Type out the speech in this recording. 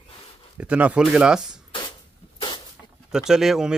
इतना फुल गिलास। तो चलिए उमी।